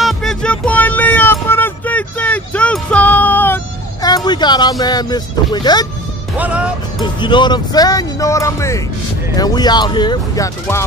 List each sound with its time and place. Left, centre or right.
0.0 s music: centre
6.3 s music: centre
7.2 s speech: centre